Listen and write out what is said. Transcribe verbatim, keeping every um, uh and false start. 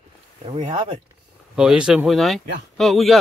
There we have it. Oh, is point nine? Yeah. Oh, we got.